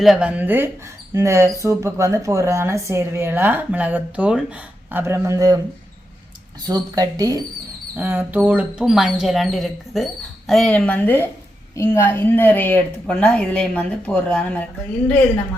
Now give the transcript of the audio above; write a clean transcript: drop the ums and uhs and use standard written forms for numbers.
இதில் வந்து இந்த சூப்புக்கு வந்து போடுறதான சேர்வையெல்லாம் மிளகுத்தூள், அப்புறம் வந்து சூப் கட்டி, தூளுப்பு, மஞ்சள் இருக்குது. அதே வந்து இங்கே இந்த ரே எடுத்துக்கொண்டா இதுலேயும் வந்து போடுறதான இருக்குது. இன்றைய தினம்.